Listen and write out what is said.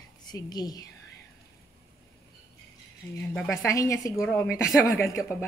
Sige. Ayan, babasahin niya siguro o may tatawagan ka pa ba?